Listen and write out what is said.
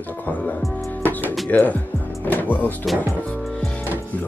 I can't lie. So yeah, what else do I have?